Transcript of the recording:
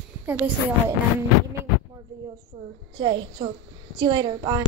Yeah, basically all, and I'm gonna make more videos for today. So see you later. Bye.